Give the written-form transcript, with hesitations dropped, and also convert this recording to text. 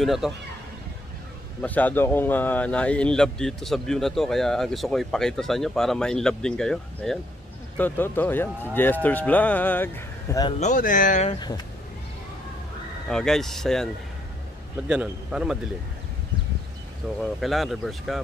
Na to. Masyado akong nai-in love dito sa view na to, kaya gusto ko ipakita sa inyo para ma-in love din kayo. Ayan. To, ayan. Si Jester's Vlog. Hello there! Oh guys, ayan. Ba't ganun? Paano madilim? So, kailangan reverse cam.